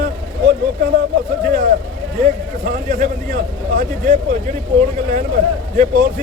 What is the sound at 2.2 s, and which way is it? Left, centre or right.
Speech, right.